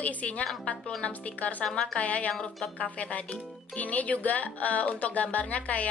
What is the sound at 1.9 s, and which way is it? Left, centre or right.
Speech, left.